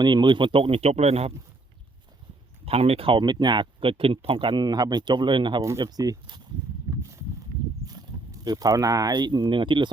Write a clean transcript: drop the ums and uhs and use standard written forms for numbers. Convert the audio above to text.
นี่มื้อฝนตกนี่จบเลยนะครับ ทั้งเม็ดข้าวเม็ดหญ้าเกิดขึ้นพร้อมกันนะครับ นี่จบเลยนะครับผม FC คือภาวนาให้ 1 อาทิตย์หรือ